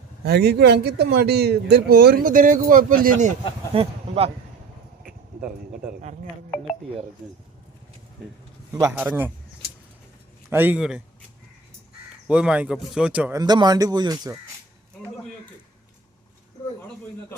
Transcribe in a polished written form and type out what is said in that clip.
ഇറങ്ങിക്കൂടെ? എനിക്കിത്ത മടി. ഇതിൽ പോരുമ്പോ ഇതിലേക്ക് കുഴപ്പമില്ല ഇനി. വാ. ഇറങ്ങി, ഇങ്ങോട്ട് ഇറങ്ങി. ഇറങ്ങി, ഇറങ്ങി. ഇങ്ങോട്ട് ഇറങ്ങി. വാ, ഇറങ്ങി. ആയിക്കൂടെ പോയി വാങ്ങിക്കോ. ചോദിച്ചോ, എന്താ മാണ്ടി പോയി ചോദിച്ചോ.